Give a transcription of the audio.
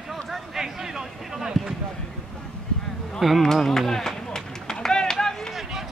Mamma mia.